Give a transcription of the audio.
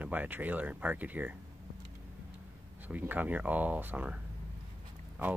To buy a trailer and park it here so we can come here all summer. All